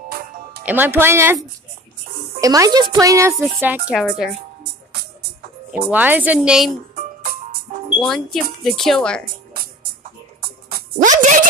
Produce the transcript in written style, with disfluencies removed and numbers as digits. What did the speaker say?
Am I just playing as the sad character? And why is the name One Tip the Killer? What did